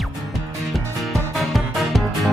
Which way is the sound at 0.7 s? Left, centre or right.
Centre.